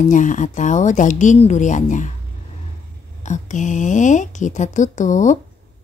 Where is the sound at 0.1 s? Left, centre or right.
Left.